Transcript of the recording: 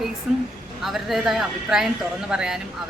സ്പേസും അവരുടേതായ അഭിപ്രായം തുറന്നു പറയാനും.